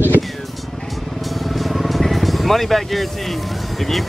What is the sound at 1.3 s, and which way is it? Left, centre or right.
Vehicle, centre.